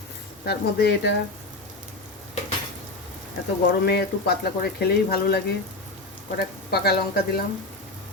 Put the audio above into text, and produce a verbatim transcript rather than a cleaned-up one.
তার মধ্যে এটা এত গরমে একটু পাতলা করে খেলেই ভালো লাগে। কটা পাকা লঙ্কা দিলাম।